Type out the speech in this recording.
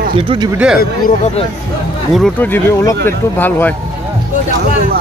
এইটো দিবি দে, গুৰুটো দিবি, অলপ পেটটো ভাল হয়।